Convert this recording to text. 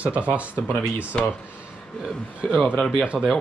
Sätta fast den på något vis och överarbeta det.